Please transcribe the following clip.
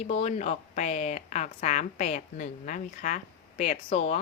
บนออก8ออก381นะมิคะ82